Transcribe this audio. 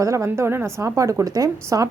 முதல்ல வந்தோடனே நான் சாப்பாடு கொடுத்தேன்.